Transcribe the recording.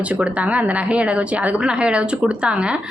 வச்சு கொடுத்தாங்க. அந்த நகையை அடகு வச்சு அதுக்கப்புறம் நகையை அடகு வச்சு கொடுத்தாங்க.